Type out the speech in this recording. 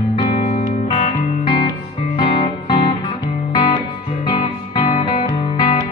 This is the microphone.